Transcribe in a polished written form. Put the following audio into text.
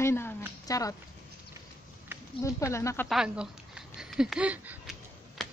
Ay, namin. Charot. Doon pala nakatago.